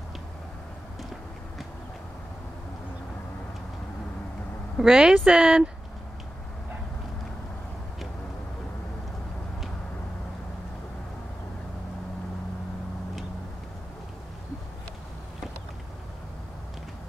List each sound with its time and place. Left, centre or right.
4.7 s speech: centre